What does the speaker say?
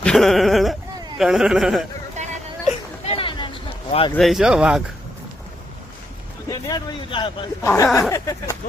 વાઘ જઈશ હો, વાઘ.